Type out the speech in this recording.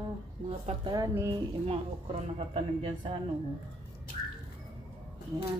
Mga patani, yung mga okra nakatanim dyan sa ano. Ayan.